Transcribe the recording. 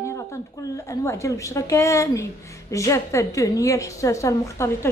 راه كل الأنواع ديال البشرة كاملين، الجافه، الدهنية، الحساسة، المختلطة.